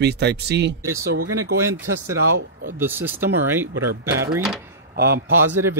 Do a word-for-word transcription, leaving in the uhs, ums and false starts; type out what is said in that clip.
B type C. Okay, so we're gonna go ahead and test it out, the system, all right, with our battery. Um, positive.